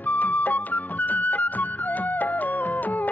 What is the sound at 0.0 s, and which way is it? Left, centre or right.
Music, left.